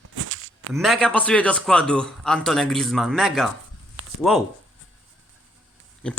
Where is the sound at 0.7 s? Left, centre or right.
Centre.